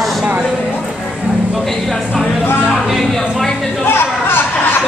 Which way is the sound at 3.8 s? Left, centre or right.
Left.